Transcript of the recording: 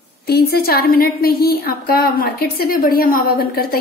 3 से 4 मिनट में ही आपका मार्केट से भी बढ़िया मावा बनकर